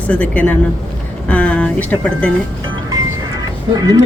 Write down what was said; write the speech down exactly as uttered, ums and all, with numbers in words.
ತಿಳಿಸೋದಕ್ಕೆ ನಾನು ಆ, ಇಷ್ಟಪಡ್ತೇನೆ. ನಿಮ್ಮ.